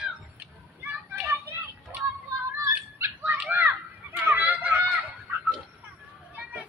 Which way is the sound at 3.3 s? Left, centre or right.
Right.